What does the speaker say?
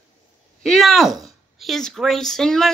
No, his grace and mercy.